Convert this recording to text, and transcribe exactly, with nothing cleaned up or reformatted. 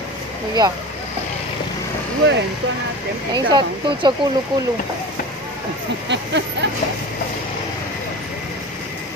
不要。不会很酸啊，等一下，肚子咕噜咕噜。